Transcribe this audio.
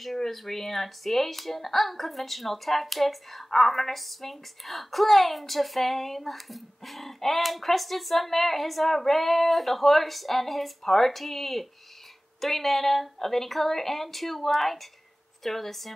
Renunciation, Unconventional Tactics, Ominous Sphinx, Claim to Fame, and Crested Sunmare is our rare, the horse and his party. 3 mana of any color and 2 white. Throw this in.